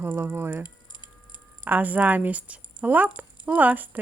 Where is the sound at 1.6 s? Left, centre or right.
Right.